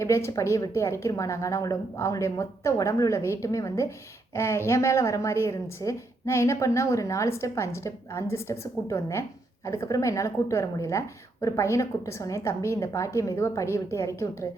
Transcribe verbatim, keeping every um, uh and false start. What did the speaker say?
எப்படியாச்சும் படியை விட்டு இறக்கிருமானாங்க. ஆனால் அவங்களோட அவங்களுடைய மொத்த உடம்புல உள்ள வெயிட்டுமே வந்து என் மேலே வர மாதிரியே இருந்துச்சு. நான் என்ன பண்ணேன், ஒரு நாலு ஸ்டெப் அஞ்சு ஸ்டெப் அஞ்சு ஸ்டெப்ஸு கூப்பிட்டு வந்தேன். அதுக்கப்புறமா என்னால் கூப்பிட்டு வர முடியல. ஒரு பையனை கூப்பிட்டு சொன்னேன், தம்பி இந்த பாட்டியை மெதுவாக படியை விட்டு இறக்கி விட்ரு.